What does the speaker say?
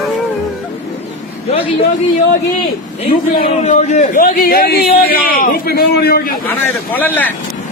யோகி யோகி யோகி யோகி யோகி யோகி யோகி. யோகி. ஆனா இது கொலை இல்ல.